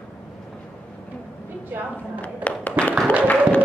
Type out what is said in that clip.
Good job, guys.